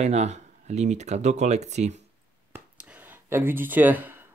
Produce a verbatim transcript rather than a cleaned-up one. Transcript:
Kolejna limitka do kolekcji. Jak widzicie,